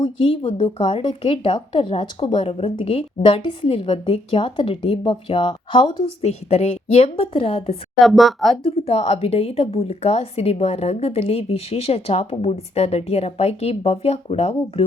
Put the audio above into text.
ಈ ಒಂದು ಕಾರಣಕ್ಕೆ ಡಾಕ್ಟರ್ ರಾಜ್ಕುಮಾರ್ ಅವರೊಂದಿಗೆ ನಟಿಸಲಿಲ್ವಂತೆ ಖ್ಯಾತ ನಟಿ ಭವ್ಯ. ಹೌದು ಸ್ನೇಹಿತರೆ, 80ರ ದಶಕ ತಮ್ಮ ಅದ್ಭುತ ಅಭಿನಯದ ಮೂಲಕ ಸಿನಿಮಾ ರಂಗದಲ್ಲಿ ವಿಶೇಷ ಛಾಪು ಮೂಡಿಸಿದ ನಟಿಯರ ಪೈಕಿ ಭವ್ಯ ಕೂಡ ಒಬ್ರು.